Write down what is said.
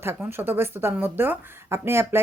থাকুন, শত ব্যস্ততার মধ্যেও আপনি অ্যাপ্লাই।